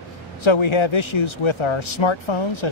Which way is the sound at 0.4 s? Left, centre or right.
Left.